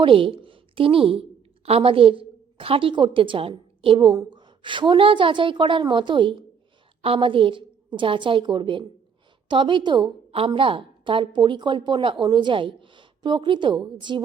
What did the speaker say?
করে তিনি আমাদের খাঁটি করতে চান এবং সোনা যাচাই করার মতোই আমাদের যাচাই করবেন। তবেই তো আমরা তার পরিকল্পনা অনুযায়ী প্রকৃত জীবন।